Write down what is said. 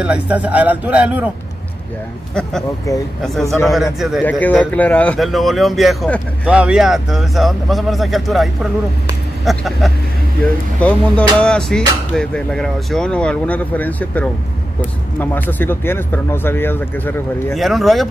La distancia, a la altura del Uro. Ya, ok. Esas son referencias ya quedó aclarado. Del Nuevo León viejo. Todavía, ¿a dónde? Más o menos a qué altura, ahí por el Uro. Todo el mundo hablaba así de la grabación o alguna referencia, pero pues nomás así lo tienes, pero no sabías de qué se refería. Y era un rollo.